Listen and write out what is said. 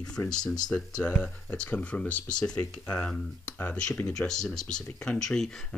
For instance, that it's come from a specific, the shipping address is in a specific country, and